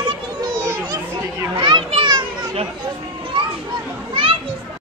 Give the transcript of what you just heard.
Öyle bir riske girmiyorum. Gel.